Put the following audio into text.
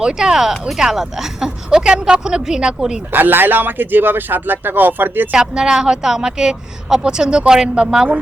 ওইটা আলাদা, ওকে আমি কখনো ঘৃণা করি না। আর লায়লা আমাকে যেভাবে 7 লাখ টাকা অফার দিয়েছে, আপনারা হয়তো আমাকে অপছন্দ করেন বা মামুন।